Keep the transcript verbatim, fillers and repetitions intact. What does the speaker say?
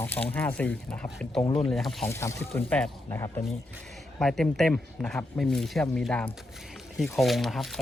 สอง ห้า สี่ นะครับเป็นตรงรุ่นเลยนะครับของ สามศูนย์แปด นะครับตัวนี้ ใบเต็มๆนะครับไม่มีเชื่อมมีดาม ที่โครงนะครับ